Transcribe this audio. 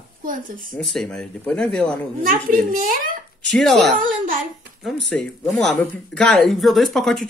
Quantas? Não sei, mas depois nós vê lá no Na vídeo dele. Primeira, Tira lá. O lendário. Eu não sei. Vamos lá. Meu... Cara, enviou dois pacotes.